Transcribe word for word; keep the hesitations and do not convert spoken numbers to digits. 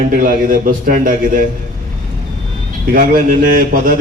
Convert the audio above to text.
ಆಗಿದೆ, bus stand ಆಗಿದೆ. ಈಗಾಗಲೇ ನಿನ್ನೆ ಪದಾಧಿಕಾರಿ.